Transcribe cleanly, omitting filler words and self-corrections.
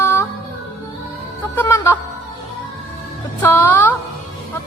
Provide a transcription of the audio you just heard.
조금만 더. 그쵸?